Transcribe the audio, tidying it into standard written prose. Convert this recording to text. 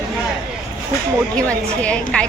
खूप मोठी मच्छी आहे. काय?